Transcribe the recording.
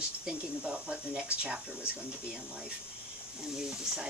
Thinking about what the next chapter was going to be in life, and we decided.